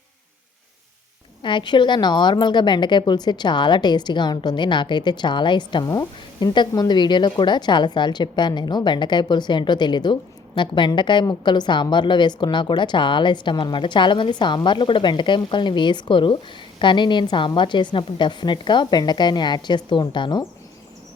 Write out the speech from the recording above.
యాక్చువల్గా నార్మల్గా బెండకాయ పులుసు చాలా టేస్టీగా ఉంటుంది. నాకైతే చాలా ఇష్టము. ఇంతకుముందు వీడియోలో కూడా చాలాసార్లు చెప్పాను నేను, బెండకాయ పులుసు ఏంటో తెలీదు నాకు. బెండకాయ ముక్కలు సాంబార్లో వేసుకున్నా కూడా చాలా ఇష్టం అనమాట. చాలామంది సాంబార్లో కూడా బెండకాయ ముక్కల్ని వేసుకోరు, కానీ నేను సాంబార్ చేసినప్పుడు డెఫినెట్గా బెండకాయని యాడ్ చేస్తూ ఉంటాను.